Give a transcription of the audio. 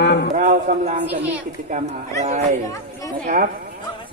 เรากำลังจะมีกิจกรรมอะไรนะครับ